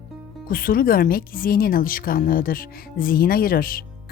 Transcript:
Kusuru görmek zihnin alışkanlığıdır. Zihin ayırır.